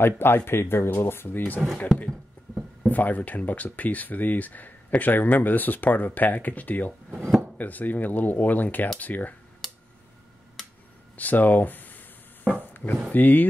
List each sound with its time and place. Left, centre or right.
0.0 s speech: left
2.5 s a sound: centre
2.9 s speech: left
11.1 s speech: left
12.5 s a sound: left
13.1 s speech: left